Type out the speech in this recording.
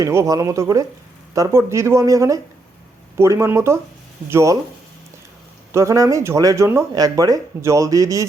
নেবো ভালো মতো করে। তারপর দিয়ে দেবো আমি এখানে পরিমাণ মতো জল। তো এখানে আমি ঝোলের জন্য একবারে জল দিয়ে দিয়েছি।